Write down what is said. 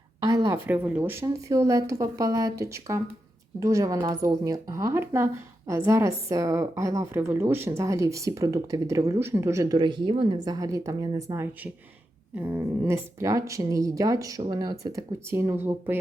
I Love Revolution фіолетова палеточка. Дуже вона зовні гарна. Зараз I Love Revolution, взагалі всі продукти від Revolution дуже дорогі. Вони взагалі там, я не знаю, чи не сплять, чи не їдять, що вони оце таку ціну влупили.